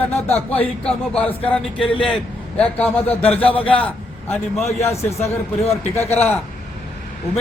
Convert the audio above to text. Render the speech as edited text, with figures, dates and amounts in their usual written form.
त्यांना दाखवा ही कामं बारसकरांनी केलेली आहेत, या कामाचा दर्जा बघा आणि मग या क्षीरसागर परिवार टीका करा.